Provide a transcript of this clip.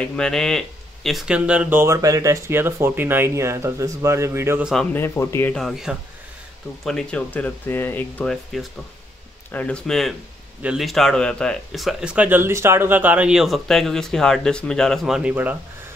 मैंने इसके अंदर दो बार पहले टेस्ट किया तो 49 ही आया था, तो इस बार जब वीडियो के सामने है 48 आ गया। तो ऊपर नीचे होते रहते हैं 1-2 FPS तो। एंड उसमें जल्दी स्टार्ट हो जाता है। इसका जल्दी स्टार्ट होने का कारण ये हो सकता है क्योंकि इसकी हार्ड डिस्क में ज़्यादा सामान नहीं पड़ा।